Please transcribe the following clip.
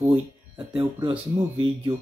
Fui, até o próximo vídeo.